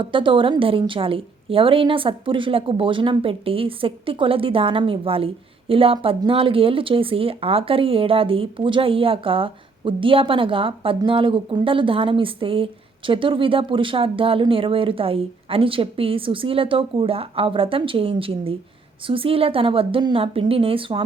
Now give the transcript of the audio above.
కొత్త తోరం ధరించాలి. ఎవరైనా సత్పురుషులకు భోజనం పెట్టి శక్తి కొలది దానం ఇవ్వాలి. ఇలా 14 ఏళ్ళు చేసి ఆఖరి ఏడాది పూజ అయ్యాక ఉద్యాపనగా 14 కుండలు దానమిస్తే చతుర్విధ పురుషార్థాలు నెరవేరుతాయి అని చెప్పి సుశీలతో కూడా ఆ వ్రతం చేయించింది. సుశీల తన వద్దున్న పిండినే స్వామి.